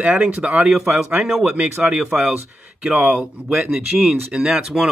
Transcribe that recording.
Adding to the audiophiles, I know what makes audiophiles get all wet in the jeans, and that's 1.